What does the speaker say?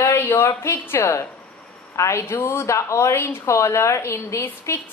Your picture. I do the orange color in this picture.